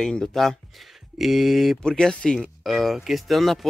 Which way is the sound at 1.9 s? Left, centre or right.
Centre.